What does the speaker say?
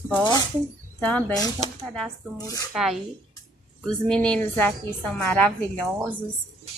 Forte também tem um pedaço do muro caído. Os meninos aqui são maravilhosos.